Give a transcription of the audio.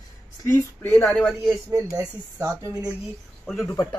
Sleeves plane आने वाली है, इसमें लेसिस साथ में मिलेगी। और जो दुपट्टा